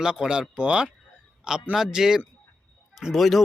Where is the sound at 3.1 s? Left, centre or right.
Centre.